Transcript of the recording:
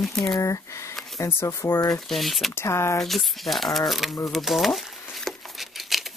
Here and so forth, and some tags that are removable.